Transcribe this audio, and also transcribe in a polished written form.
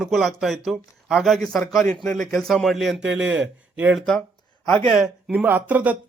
ಅನುಕೂಲ ಆಗ್ತಾ ಇತ್ತು. ಹಾಗಾಗಿ ಸರ್ಕಾರ ನಿಟ್ಟಿನಲ್ಲಿ ಕೆಲಸ ಮಾಡಲಿ ಅಂತೇಳಿ ಹೇಳ್ತಾ, ಹಾಗೆ ನಿಮ್ಮ ಹತ್ರದ.